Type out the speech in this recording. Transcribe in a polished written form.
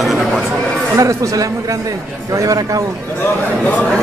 Una responsabilidad muy grande que va a llevar a cabo.